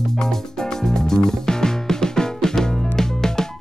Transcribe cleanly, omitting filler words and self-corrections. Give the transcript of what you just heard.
(no speech)